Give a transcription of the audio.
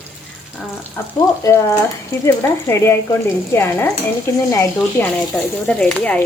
അപ്പോൾ ഇതിവിടെ റെഡി ആയിക്കൊണ്ടിരിക്കുകയാണ്. എനിക്കിന്ന് നൈറ്റ് ഡ്യൂട്ടിയാണ് കേട്ടോ. ഇതിവിടെ റെഡി.